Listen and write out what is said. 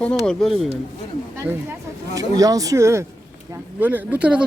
Pano var böyle bir. Evet. Yansıyor evet. Böyle bu tarafa.